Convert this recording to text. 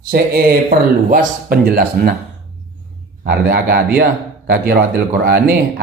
Sè èperluas penjelasanna. Artè akadhiyâ ka qiraatil Qur'ani.